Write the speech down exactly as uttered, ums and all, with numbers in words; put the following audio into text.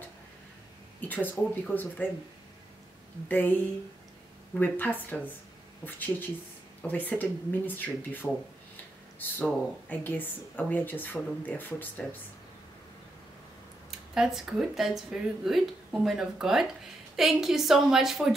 It was all because of them. They were pastors of churches of a certain ministry before. So I guess we are just following their footsteps. That's good. That's very good, woman of God. Thank you so much for